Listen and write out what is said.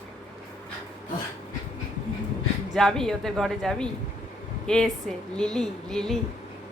যাবি ওদের ঘরে যাবি? কে এসছে? Lily, lily.